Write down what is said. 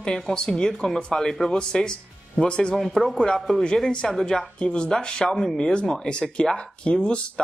Tenha conseguido, como eu falei para vocês, vocês vão procurar pelo gerenciador de arquivos da Xiaomi mesmo, ó, esse aqui é arquivos, tá?